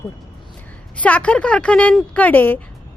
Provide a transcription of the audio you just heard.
साखर कारखान्यांकडे.